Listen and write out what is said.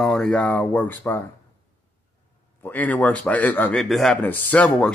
On in y'all work spot. For any work spot. It been happening at several work.